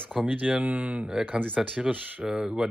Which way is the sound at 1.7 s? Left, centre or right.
Right.